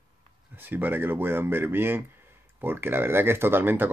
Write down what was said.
Así para que lo puedan ver bien, porque la verdad que es totalmente